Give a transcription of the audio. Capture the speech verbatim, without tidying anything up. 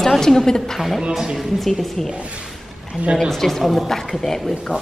Starting off with a palette, you can see this here, and then it's just on the back of it we've got.